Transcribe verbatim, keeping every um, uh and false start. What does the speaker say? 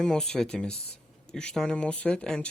MOSFET'imiz. üç tane MOSFET.